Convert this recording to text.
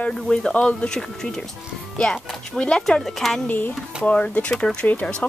With all the trick-or-treaters. Yeah, we left her the candy for the trick-or-treaters.